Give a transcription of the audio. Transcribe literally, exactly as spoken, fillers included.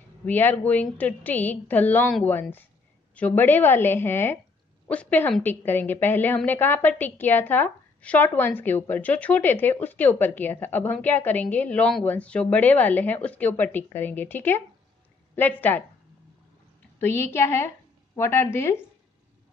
We are going to tick the long ones. जो बड़े वाले हैं उस पर हम टिक करेंगे। पहले हमने कहाँ पर टिक किया था? शॉर्ट वंस के ऊपर, जो छोटे थे उसके ऊपर किया था। अब हम क्या करेंगे? लॉन्ग वंस, जो बड़े वाले हैं उसके ऊपर टिक करेंगे। ठीक है, let's start. तो ये क्या है? What are this?